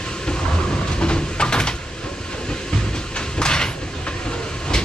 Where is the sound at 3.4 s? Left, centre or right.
Left.